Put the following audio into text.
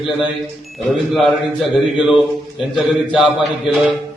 नाही. रवींद्र आरणींच्या घरी गेलो, त्यांच्या घरी चहा पाणी केलं.